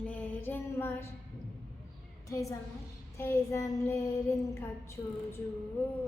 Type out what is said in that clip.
Lerin var? Teyzemler. Teyzenlerin kaç çocuğu?